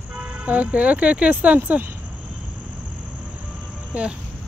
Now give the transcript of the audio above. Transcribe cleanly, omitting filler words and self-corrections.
Okay, stand, stand. Yeah.